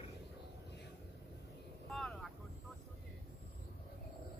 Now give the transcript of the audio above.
Agustus.